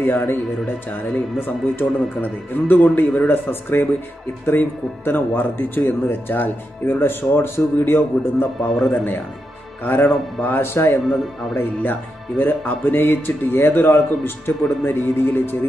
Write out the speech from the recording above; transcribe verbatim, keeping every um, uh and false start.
ാണ് ഇവരുടെ ചാനൽ ഇന്ന് സംഭവിച്ചുകൊണ്ട് നിൽക്കുന്നത്. എന്തുകൊണ്ട് ഇവരുടെ സബ്സ്ക്രൈബ് ഇത്രയും കുത്തനെ വർദ്ധിച്ചു എന്ന് വെച്ചാൽ ഇവരുടെ ഷോർട്സ് വീഡിയോ വിടുന്ന പവർ തന്നെയാണ്. കാരണം ഭാഷ എന്നത് അവിടെ ഇല്ല. ഇവർ അഭിനയിച്ചിട്ട് ഏതൊരാൾക്കും ഇഷ്ടപ്പെടുന്ന രീതിയിൽ ചെറിയ